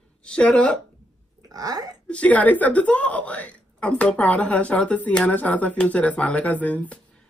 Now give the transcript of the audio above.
Shut up. All right. She got accepted to Harvard. I'm so proud of her. Shout out to Sienna. Shout out to Future. That's my little cousins.